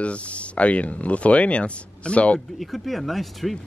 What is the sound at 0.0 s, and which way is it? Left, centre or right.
Speech, left.